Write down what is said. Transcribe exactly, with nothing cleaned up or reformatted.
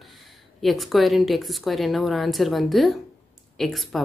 X square into x square என்ன ஒரு answer வந்து எக்ஸ் பவர்.